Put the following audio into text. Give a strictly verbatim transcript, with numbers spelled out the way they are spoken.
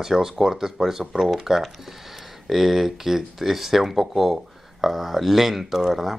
Demasiados cortes, por eso provoca eh, que sea un poco uh, lento, ¿verdad?